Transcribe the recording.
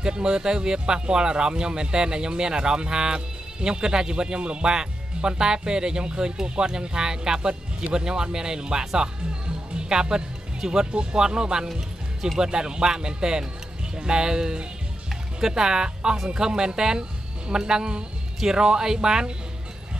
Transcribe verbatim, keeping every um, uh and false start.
គិតមើលទៅវាប៉ះពាល់អារម្មណ៍ខ្ញុំមែនទែនដែលខ្ញុំមានអារម្មណ៍ថាខ្ញុំគិតថាជីវិតខ្ញុំលំបាកប៉ុន្តែពេលដែលខ្ញុំឃើញពួកគាត់ខ្ញុំថាការពិតជីវិតខ្ញុំអត់មានអីលំបាកសោះការពិតជីវិតពួកគាត់នោះបានជីវិតដែលលំបាកមែនទែនដែលគិតថាអស់សង្ឃឹមមែនទែនមិនដឹងជារកអីបាន។